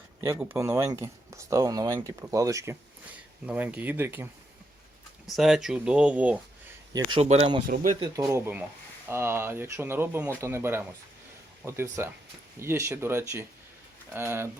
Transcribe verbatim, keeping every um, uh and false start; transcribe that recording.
Я купив новенькі, поставив новенькі прокладочки, новенькі гідрики. Все чудово. Якщо беремось робити, то робимо. А якщо не робимо, то не беремось. От і все. Є ще, до речі, е,